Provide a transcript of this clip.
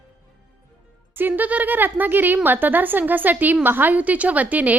सिंधुदुर्ग रत्नागिरी मतदारसंघासाठी महायुतीच्या वतीने.